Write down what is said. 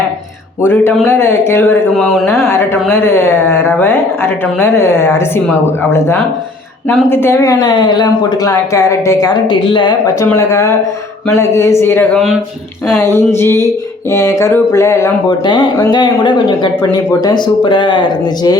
ஒரு டம்ளர் கேழ்வரகு மாவுன்னா அரை டம்ளர் ரவை, அரை டம்ளர் அரிசி மாவு, அவ்வளோதான். நமக்கு தேவையான எல்லாம் போட்டுக்கலாம். கேரட்டு இல்லை, பச்சை மிளகாய், மிளகு, சீரகம், இஞ்சி, கருவேப்பிலை எல்லாம் போட்டேன். வெங்காயம் கூட கொஞ்சம் கட் பண்ணி போட்டேன். சூப்பராக இருந்துச்சு.